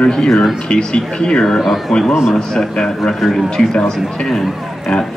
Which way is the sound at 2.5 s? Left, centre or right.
Centre.